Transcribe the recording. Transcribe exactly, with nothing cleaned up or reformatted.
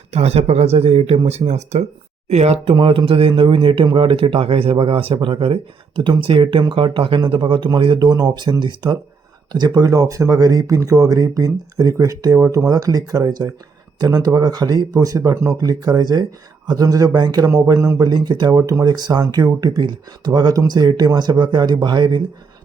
तर अशा प्रकारचं जे A T M machine असतं, यात तुम्हाला तुमचं जे नवीन A T M card आहे ते टाकायचं आहे. बघा, अशा प्रकारे. तर तुमचे A T M card टाकल्यानंतर बघा, तुम्हाला इथे दोन ऑप्शन दिसतात. तर जे पहिलं ऑप्शन बघा, रिपिन किंवा रिपिन रिक्वेस्ट, त्यावर तुम्हाला क्लिक करायचं आहे. त्यानंतर बघा, खाली प्रोसेस बटनावर क्लिक करायचं आहे. आता तुमचं जो बँकेला mobile number link आहे, त्यावर तुम्हाला एक सहा अंकी O T P येईल. तर बघा, तुमचं A T M अशा प्रकारे आधी बाहेर येईल.